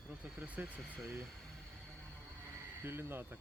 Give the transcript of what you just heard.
Просто трясеться все і пелена.